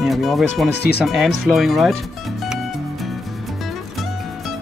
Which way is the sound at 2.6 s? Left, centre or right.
Centre.